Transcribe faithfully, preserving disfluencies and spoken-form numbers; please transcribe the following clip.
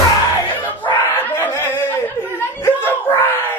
It's a prank! It's a prank!